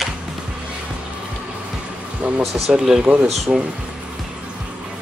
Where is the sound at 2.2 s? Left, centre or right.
Right.